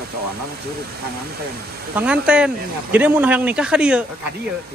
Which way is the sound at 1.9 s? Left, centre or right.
Centre.